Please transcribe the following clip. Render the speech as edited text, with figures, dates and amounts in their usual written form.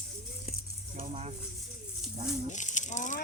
เรามา อ๋อ